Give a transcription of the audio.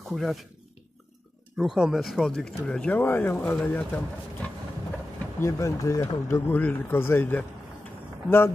Akurat ruchome schody, które działają, ale ja tam nie będę jechał do góry, tylko zejdę na